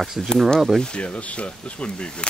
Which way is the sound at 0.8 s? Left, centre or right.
Left.